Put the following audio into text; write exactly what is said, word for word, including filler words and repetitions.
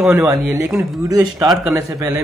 होने वाली है। लेकिन वीडियो स्टार्ट करने से पहले।